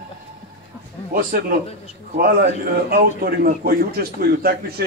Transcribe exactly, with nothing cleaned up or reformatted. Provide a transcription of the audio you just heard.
Posebno hvala autorima koji učestvuju u takmičenju.